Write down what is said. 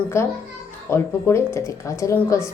অল্প করে, যাতে কাঁচা লঙ্কা।